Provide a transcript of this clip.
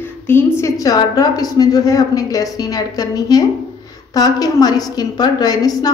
3 से 4 ड्रॉप इसमें जो है अपने ग्लिसरीन ऐड करनी है ताकि हमारी स्किन पर ड्राइनेस ना।